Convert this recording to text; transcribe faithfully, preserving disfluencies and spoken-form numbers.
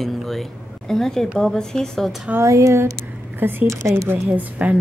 And look at Bubbles, he's so tired because he played with his friend.